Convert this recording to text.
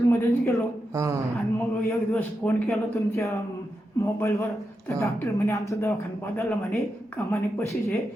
मध्येच गेलो. आणि मग एक दिवस फोन केला तुमच्या मोबाईलवर, तर डॉक्टर म्हणे आमचा दवाखाना बदलला म्हणे, कमानी पशीच आहे.